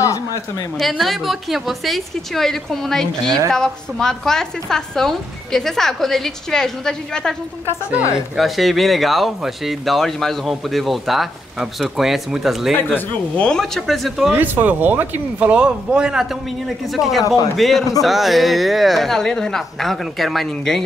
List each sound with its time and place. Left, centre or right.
0.7 s a woman's voice: centre
8.4 s a woman's voice: centre
13.4 s a woman's voice: centre
14.3 s a woman's voice: right; by 20.8 s centre